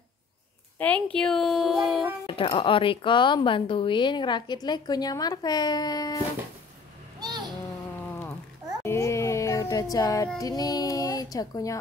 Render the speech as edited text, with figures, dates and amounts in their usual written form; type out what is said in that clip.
Thank you. Ada Oriko bantuin ngerakit Legonya Marvel. Oh. Udah jadi nih jagonya.